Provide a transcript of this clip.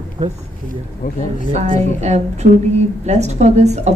I am truly blessed for this.